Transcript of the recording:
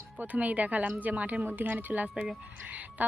প্রথমেই দেখালাম যে মাঠের মধ্যেখানে চলে আসতে।